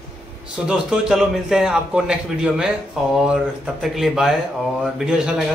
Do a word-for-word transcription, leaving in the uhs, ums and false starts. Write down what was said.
सो दोस्तों चलो मिलते हैं आपको नेक्स्ट वीडियो में, और तब तक के लिए बाय। और वीडियो अच्छा लगा।